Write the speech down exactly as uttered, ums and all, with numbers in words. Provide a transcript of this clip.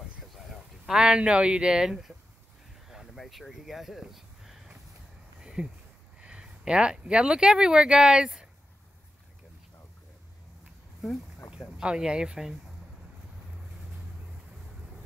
I know you did. I wanted to make sure he got his. Yeah, you gotta look everywhere, guys. I can smell crap. Hmm? I can. Oh, yeah, you're fine.